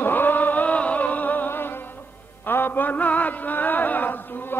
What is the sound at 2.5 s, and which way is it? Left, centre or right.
Music, left.